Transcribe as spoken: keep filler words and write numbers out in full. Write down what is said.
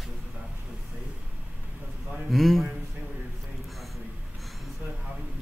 This is actually safe? Because as I, Mm. if I understand what you're saying correctly, instead of having